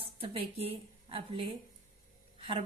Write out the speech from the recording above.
मस्तपैकी आपले.